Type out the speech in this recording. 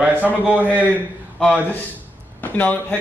Right, so I'm gonna go ahead and just, you know,